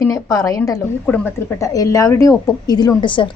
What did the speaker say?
പിന്നെ പറയണ്ടല്ലോ, ഈ കുടുംബത്തിൽപ്പെട്ട എല്ലാവരുടെയും ഒപ്പും ഇതിലുണ്ട് സർ.